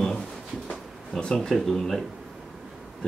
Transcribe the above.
Now some cats don't like.